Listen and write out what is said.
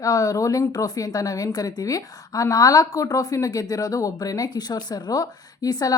Rolling trophy ಅಂತ ನಾವೇನು ಕರಿತೀವಿ, ಆ ನಾಲ್ಕು ಟ್ರೋಫಿನೂ ಗೆದ್ದಿರೋದು ಒಬ್ಬರೇ, ಕಿಶೋರ್ ಸರ್ರು. ಈ ಸಲ.